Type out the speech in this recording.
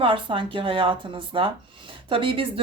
Var sanki hayatınızda. Tabii biz